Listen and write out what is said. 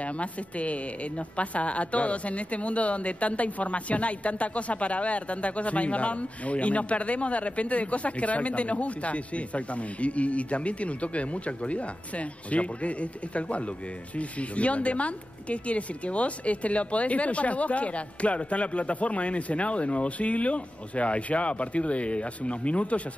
Además, nos pasa a todos en este mundo donde tanta información hay, tanta cosa para ver, tanta cosa para informar, y nos perdemos de repente de cosas que realmente nos gustan. Sí. Exactamente. Y también tiene un toque de mucha actualidad. Sí. O sea, porque es tal cual lo que... Sí. Y on demand, ¿qué quiere decir? Que vos lo podés ver cuando vos quieras. Claro, está en la plataforma NS Now de Nuevo Siglo, o sea, ya a partir de hace unos minutos ya se